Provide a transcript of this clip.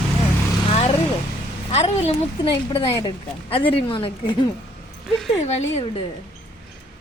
அறிவு அறிவுல முத்துனா இப்படிதான் இருக்க. அது தெரியுமா உனக்கு? விட்டு வழிய விடு.